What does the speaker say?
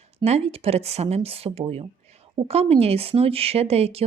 Навіть перед самим собою. У каменя існують ще деякі.